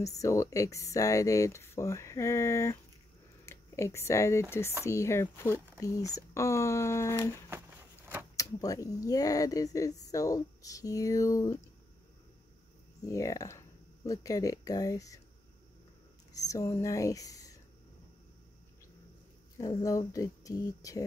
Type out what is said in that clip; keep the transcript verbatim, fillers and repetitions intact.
I'm so excited for her. Excited to see her put these on. But yeah, this is so cute. Yeah, look at it, guys. So nice. I love the detail.